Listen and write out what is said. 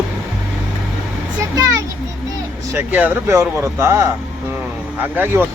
ಸೆಕೆ ಆಗಿದ್ದೈತಿ. ಸೆಕೆ ಆದ್ರೆ ಬೆವರು ಬರುತ್ತಾ? ಹಂಗಾಗಿ ಇವತ್ತು.